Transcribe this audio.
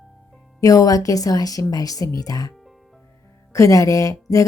여호와께서 하신 말씀이다. 그날에 내가